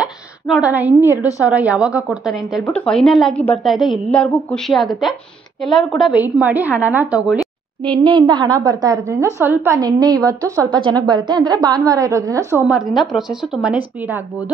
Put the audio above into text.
ನೋಡೋಣ ಇನ್ನು 2000 ಯಾವಾಗ ಕೊಡ್ತಾರೆ ಅಂತ ಹೇಳ್ಬಿಟ್ಟು ಫೈನಲ್ ಆಗಿ ಬರ್ತಾ ಇದೆ. ಎಲ್ಲರಿಗೂ ಖುಷಿ ಆಗುತ್ತೆ. ಎಲ್ಲರೂ ಕೂಡ ವೆಯ್ಟ್ ಮಾಡಿ ಹಣನ ತಗೊಳ್ಳಿ. ನಿನ್ನೆಯಿಂದ ಹಣ ಬರ್ತಾ ಇರೋದ್ರಿಂದ ಸ್ವಲ್ಪ ನಿನ್ನೆ ಇವತ್ತು ಸ್ವಲ್ಪ ಜನಕ್ಕೆ ಬರುತ್ತೆ. ಅಂದರೆ ಭಾನುವಾರ ಇರೋದ್ರಿಂದ ಸೋಮವಾರದಿಂದ ಪ್ರೊಸೆಸ್ಸು ತುಂಬಾ ಸ್ಪೀಡ್ ಆಗ್ಬೋದು.